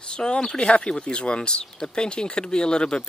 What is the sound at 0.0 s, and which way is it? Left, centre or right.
Speech, left.